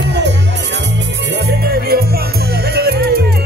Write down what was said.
La gente de Riobamba, la gente de...